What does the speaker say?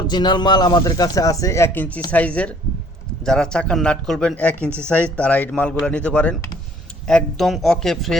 Original মাল আমাদের কাছে আছে 1 ইঞ্চি সাইজের। যারা চাকার নাট খুলবেন 1 ইঞ্চি সাইজ, তারা এই মালগুলো নিতে পারেন, একদম ওকে ফ্রেশ।